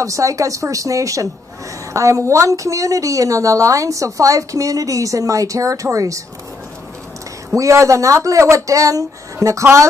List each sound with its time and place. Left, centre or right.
0.0 s a woman's voice: right
7.5 s a woman's voice: right